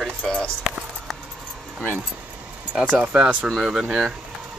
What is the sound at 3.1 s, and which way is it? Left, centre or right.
Speech, centre.